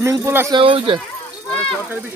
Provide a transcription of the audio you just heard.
Swimming pool আছে ওই যে।